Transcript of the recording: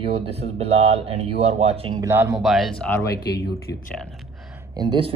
This is Bilal and you are watching Bilal Mobiles RYK YouTube channel. In this